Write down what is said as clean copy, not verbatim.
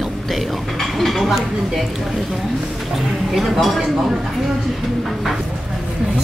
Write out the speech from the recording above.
없대요. 그래서.